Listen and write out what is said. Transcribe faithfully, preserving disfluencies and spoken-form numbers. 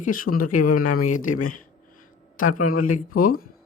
সুন্দর করে এইভাবে নামিয়ে দেবে। তারপর আমরা লিখব।